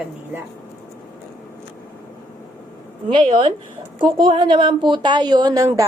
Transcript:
Kandila. Ngayon, kukuha naman po tayo ng